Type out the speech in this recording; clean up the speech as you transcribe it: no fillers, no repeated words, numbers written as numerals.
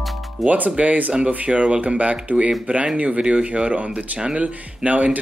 What's up guys, Anubhav here. Welcome back to a brand new video here on the channel. Now in